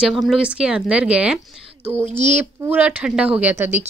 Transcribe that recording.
जब हम लोग इसके अंदर गए तो ये पूरा ठंडा हो गया था। देखिए।